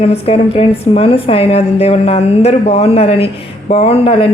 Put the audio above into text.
నమస్కారం ఫ్రెండ్స్. మన సాయినాథం దేవుళ్ళ అందరూ బాగున్నారని, బాగుండాలని.